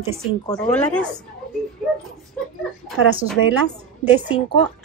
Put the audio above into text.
De $5 para sus velas de 5.